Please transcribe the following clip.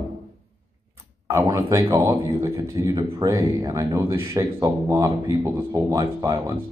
I want to thank all of you that continue to pray, and I know this shakes a lot of people, this whole lifestyle and